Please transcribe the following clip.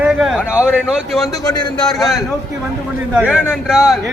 அவரை நோக்கி வந்து கொண்டிருந்தார்கள். நோக்கி வந்து கொண்டிருந்தார்கள். ஏனென்றால்.